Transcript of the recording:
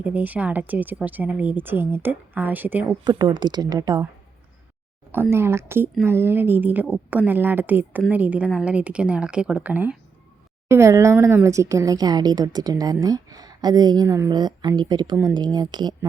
ഏകദേശം അടച്ച് വെച്ച് കുറച്ച് നേരം വേവിച്ച് കഴിഞ്ഞിട്ട് ആവശ്യത്തിന് ഉപ്പിട്ട് കൊടുത്തിട്ടുണ്ട് കേട്ടോ. ഒന്ന് ഇളക്കി നല്ല രീതിയിൽ ഉപ്പൊന്ന് എല്ലായിടത്തും എത്തുന്ന രീതിയിൽ നല്ല രീതിക്ക് ഒന്ന് ഇളക്കി കൊടുക്കണേ. വെള്ളം കൂടെ നമ്മൾ ചിക്കനിലേക്ക് ആഡ് ചെയ്ത് കൊടുത്തിട്ടുണ്ടായിരുന്നേ. അത് കഴിഞ്ഞ് നമ്മൾ അണ്ടിപ്പരിപ്പും മുന്തിരിങ്ങയൊക്കെ.